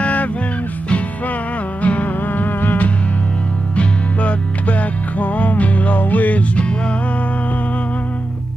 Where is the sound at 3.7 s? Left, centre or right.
Left.